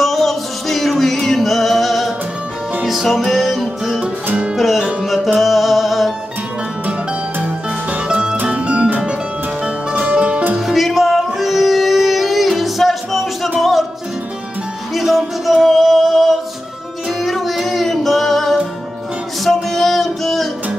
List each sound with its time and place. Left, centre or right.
0.0 s music: centre
7.3 s music: right
8.1 s music: centre
10.6 s music: centre
15.0 s music: centre